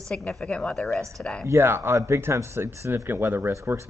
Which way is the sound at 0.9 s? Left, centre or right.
Centre.